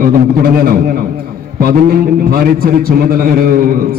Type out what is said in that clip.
നമുക്ക് തുടങ്ങാനാവും. അപ്പൊ അതൊന്നും ഭാരിച്ചൊരു ചുമതല, ഒരു.